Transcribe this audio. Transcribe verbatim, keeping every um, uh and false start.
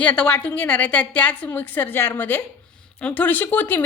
आता वाटून घेणार आहे त्या त्याच मिक्सर जारमध्ये. थोडीशी कोथिंबीर.